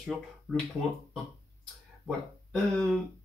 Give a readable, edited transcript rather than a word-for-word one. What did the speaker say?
Sur le point 1. Voilà.